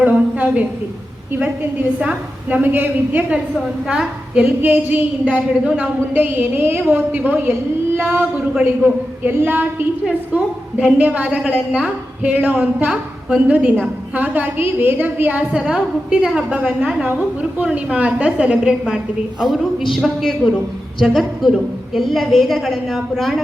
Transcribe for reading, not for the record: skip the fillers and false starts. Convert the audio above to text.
ಅಂತ ವ್ಯಕ್ತಿ. ಇವತ್ತಿನ ದಿವಸ ನಮಗೆ ವಿದ್ಯೆ ಕಲಿಸುವಂಥ LKGಯಿಂದ ಹಿಡಿದು ನಾವು ಮುಂದೆ ಏನೇ ಓದ್ತೀವೋ ಎಲ್ಲ ಗುರುಗಳಿಗೂ, ಎಲ್ಲ ಟೀಚರ್ಸ್ಗೂ ಧನ್ಯವಾದಗಳನ್ನು ಹೇಳೋ ಅಂಥ ಒಂದು ದಿನ. ಹಾಗಾಗಿ ವೇದವ್ಯಾಸರ ಹುಟ್ಟಿದ ಹಬ್ಬವನ್ನು ನಾವು ಗುರುಪೂರ್ಣಿಮಾ ಅಂತ ಸೆಲೆಬ್ರೇಟ್ ಮಾಡ್ತೀವಿ. ಅವರು ವಿಶ್ವಕ್ಕೆ ಗುರು, ಜಗದ್ಗುರು, ಎಲ್ಲ ವೇದಗಳನ್ನು, ಪುರಾಣ.